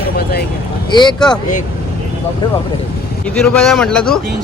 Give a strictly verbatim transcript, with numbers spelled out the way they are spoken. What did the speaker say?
रुपयाचा एक आहे. एक? एक. बापरे बापरे. किती रुपयाचा म्हटला तू?